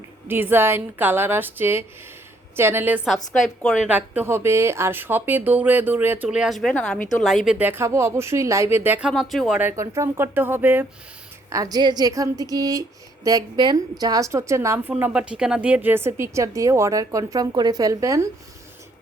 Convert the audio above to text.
Design colour আসছে। চ্যানেলে subscribe করে রাখতে হবে আর শপে দৌড়ে দৌড়ে চলে আসবেন। আর আমি তো লাইভে দেখাবো, অবশ্যই লাইভে দেখা মাত্রই অর্ডার কনফার্ম করতে হবে। আর যে যেখান থেকে দেখবেন, জাস্ট হচ্ছে নাম, ফোন নাম্বার, ঠিকানা দিয়ে, ড্রেসের পিকচার দিয়ে অর্ডার কনফার্ম করে ফেলবেন।